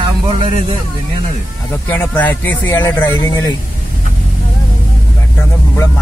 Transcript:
ആകുമ്പോഴുള്ളൊരു ഇത് തന്നെയാണത്. അതൊക്കെയാണ് പ്രാക്ടീസ് ചെയ്യാനുള്ള ഡ്രൈവിങ്ങിൽ. പെട്ടെന്ന്.